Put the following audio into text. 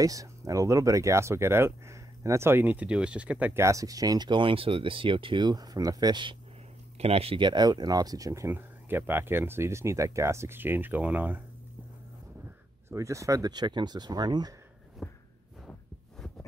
And a little bit of gas will get out, and that's all you need to do is just get that gas exchange going so that the CO2 from the fish can actually get out and oxygen can get back in. So you just need that gas exchange going on. So we just fed the chickens this morning.